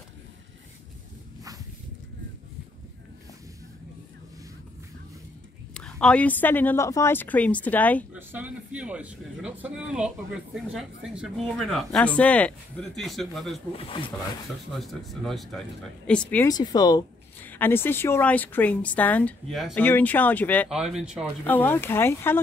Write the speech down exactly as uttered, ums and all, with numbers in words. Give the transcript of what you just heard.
Are you selling a lot of ice creams today? We're selling a few ice creams. We're not selling a lot, but we're, things are things are warming up. so That's it. A bit of decent weather's brought the people out, so it's nice. It's a nice day, isn't it? It's beautiful. And is this your ice cream stand? Yes. I'm, Are you in charge of it? I'm in charge of it. yeah. Oh, okay. How long?